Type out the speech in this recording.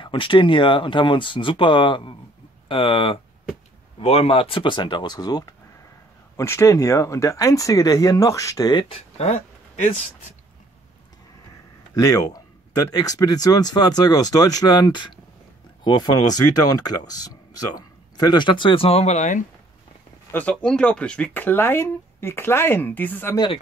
Und stehen hier und haben uns ein super Walmart Supercenter ausgesucht. Und stehen hier und der Einzige, der hier noch steht, ist Leo. Das Expeditionsfahrzeug aus Deutschland, von Roswitha und Klaus. So, fällt euch dazu jetzt noch irgendwas ein? Das ist doch unglaublich, wie klein dieses Amerika.